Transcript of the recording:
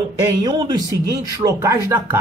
em um dos seguintes locais da casa.